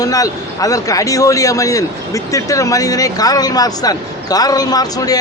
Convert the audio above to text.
சொன்னால் அதற்கு அடிகோலிய மனிதன், வித்திட்ட மனிதனே காரல் மார்க்ஸ் தான். காரல் மார்க்ஸுடைய